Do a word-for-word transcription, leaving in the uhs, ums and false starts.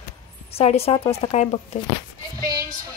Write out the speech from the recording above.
साडेसात वाजता काय बघते? फ्रेंड्स.